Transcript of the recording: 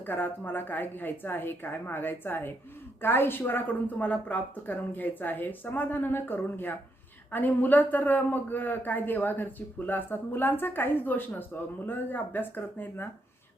करा. तुम्हाला काय घ्यायचं आहे, काय मागायचं आहे, काय ईश्वराकडून तुम्हाला प्राप्त करून घ्यायचं आहे, समाधानानं करून घ्या. आणि मुलं तर मग काय देवाघरची फुलं असतात. मुलांचा काहीच दोष नसतो. मुलं जे अभ्यास करत नाहीत ना.